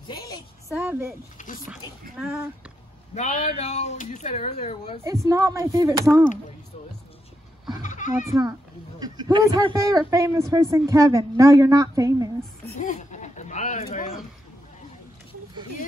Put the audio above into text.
Savage. Nah. No, you said it earlier it was. It's not my favorite song. No, it's not. Who is her favorite famous person, Kevin? No, you're not famous. In my eyes, I am.